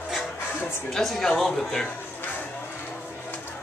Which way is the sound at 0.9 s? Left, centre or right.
Centre.